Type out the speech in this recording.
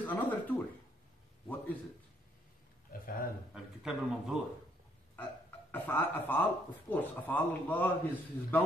Another tool. What is it? أفعاله. الكتاب المنظور. أفعال, of course, أفعال الله, his.